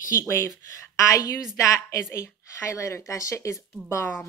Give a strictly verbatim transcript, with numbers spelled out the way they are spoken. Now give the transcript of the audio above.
Heatwave. I use that as a highlighter. That shit is bomb.